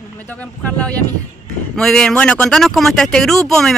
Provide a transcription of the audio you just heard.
Me toca empujarla hoy a mí. Muy bien, bueno, contanos cómo está este grupo. Me